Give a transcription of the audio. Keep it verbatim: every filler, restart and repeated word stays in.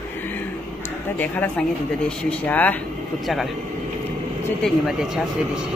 다 내가라 상에 된데 슈샤 국자가 절대 니마 대차 세디시.